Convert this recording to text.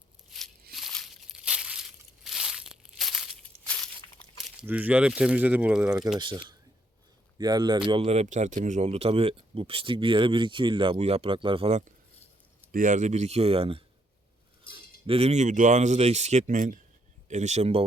Rüzgar hep temizledi buraları arkadaşlar. Yerler, yollar hep tertemiz oldu. Tabi bu pislik bir yere birikiyor illa, bu yapraklar falan bir yerde birikiyor yani. Dediğim gibi duanızı da eksik etmeyin. Eniştemin.